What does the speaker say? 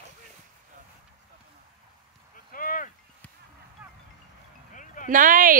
Nice.